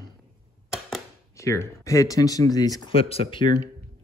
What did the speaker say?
Here, pay attention to these clips up here.